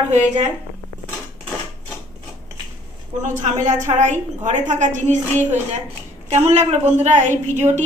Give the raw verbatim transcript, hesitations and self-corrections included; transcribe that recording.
হয়ে যায়, কোনো ঝামেলা ছাড়াই ঘরে থাকা জিনিস দিয়ে হয়ে যায়। কেমন লাগলো বন্ধুরা এই ভিডিওটি?